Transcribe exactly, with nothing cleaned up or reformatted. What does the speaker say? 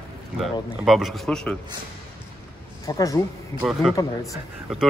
Да. Народный. Бабушка слушает? Покажу. Думаю, понравится.